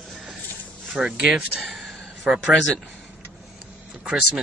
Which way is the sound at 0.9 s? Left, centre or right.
Centre.